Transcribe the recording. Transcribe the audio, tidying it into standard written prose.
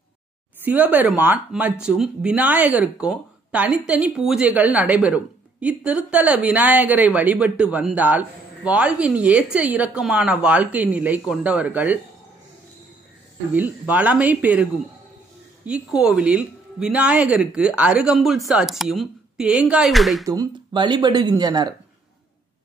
சிவபெருமான் மற்றும் விநாயகருக்கும் தனித்தனி பூஜைகள் நடைபெறும். இத்திருத்தல விநாயகரை வழிபட்டு வந்தால் வாழ்வின் ஏற்ற இறக்கமான வாழ்க்கை நிலை கொண்டவர்கள் வாழ்வில் வளமை பெருகும். இக்கோவிலில் விநாயகருக்கு அருகம்புல் சாட்சியும் தேங்காய் உடைத்தும் வழிபடுகின்றனர்.